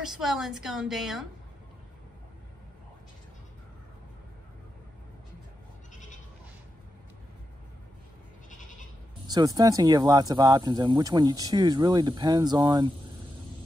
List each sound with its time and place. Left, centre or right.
0.0 s a woman's voice: centre
8.5 s goat: left
9.3 s speech: centre